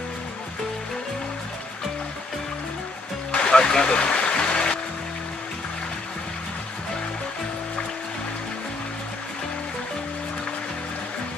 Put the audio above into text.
Tiɲɛ don.